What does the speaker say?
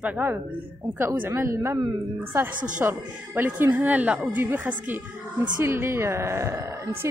Pas grave, en cas où زعما الماء مصالحش للشرب. ولكن هنا لا، au début خاصك انت.